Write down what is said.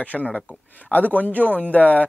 நடக்கும். அது கொஞ்சம் இந்த